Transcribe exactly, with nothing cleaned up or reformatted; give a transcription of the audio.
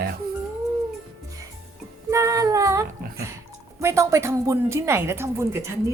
น่ารัก ไม่ต้องไปทำบุญที่ไหนแล้วทำบุญกับฉันนี่